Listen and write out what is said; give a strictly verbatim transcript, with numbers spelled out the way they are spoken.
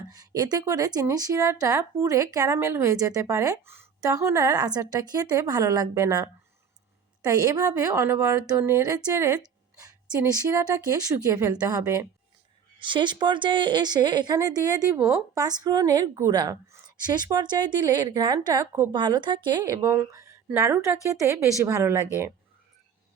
এতে করে চিনির শিরাটা পুড়ে ক্যারামেল হয়ে যেতে পারে, তখন আর আচারটা খেতে ভালো লাগবে না। তাই এভাবে অনবরত নেড়ে চেড়ে চিনির শিরাটাকে শুকিয়ে ফেলতে হবে। শেষ পর্যায়ে এসে এখানে দিয়ে দিব পাঁচফোড়নের গুঁড়া। শেষ পর্যায়ে দিলে এর ঘ্রাণটা খুব ভালো থাকে এবং নাড়ুটা খেতে বেশি ভালো লাগে।